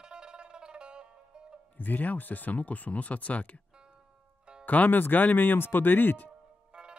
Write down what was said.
Vyriausias senuko sūnus atsakė: Ką mes galime jiems padaryti?